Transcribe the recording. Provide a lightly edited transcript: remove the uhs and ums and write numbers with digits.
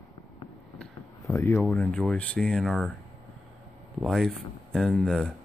Thought you all would enjoy seeing our life in the